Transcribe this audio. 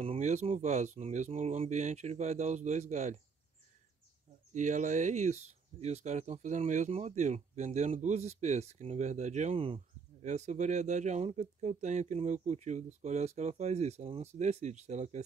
No mesmo vaso, no mesmo ambiente, ele vai dar os dois galhos. E ela é isso. E os caras estão fazendo o mesmo modelo, vendendo duas espécies, que na verdade é uma. Essa variedade é a única que eu tenho aqui no meu cultivo dos coléus que ela faz isso. Ela não se decide se ela quer.